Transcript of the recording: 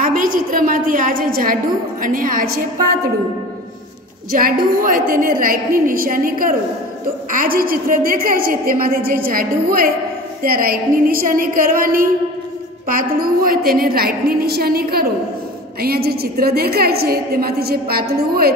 આ બે ચિત્રમાંથી આ છે જાડું અને આ છે પાતળું. જાડું હોય તેને રાઈટની નિશાની કરો. તો આ જે ચિત્ર દેખાય છે તેમાંથી જે જાડું હોય ત્યાં રાઈટની નિશાની કરવાની, પાતળું હોય તેને રાઈટની નિશાની કરો. અહીંયા જે ચિત્ર દેખાય છે તેમાંથી જે પાતળું હોય.